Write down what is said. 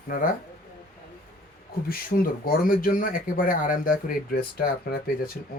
আপনারা খুবই সুন্দর গরমের জন্য একেবারে আরামদায়ক করে এই ড্রেসটা আপনারা পেয়ে যাচ্ছেন।